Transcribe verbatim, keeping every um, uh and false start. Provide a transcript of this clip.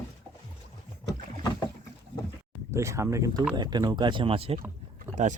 তো এই সামনে কিন্তু একটা নৌকা আছে মাছের। তাছাড়া।